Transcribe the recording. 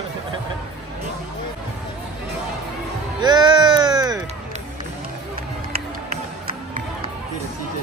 Yeah!